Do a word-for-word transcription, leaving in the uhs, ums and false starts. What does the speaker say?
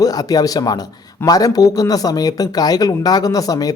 അത്യാവശ്യമാണ്. മരം പൂക്കുന്ന സമയത്തും കായ്കൾ ഉണ്ടാകുന്ന സമയത്തും.